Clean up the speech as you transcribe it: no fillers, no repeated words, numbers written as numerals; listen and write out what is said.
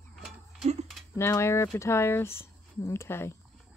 Now air up your tires? Okay.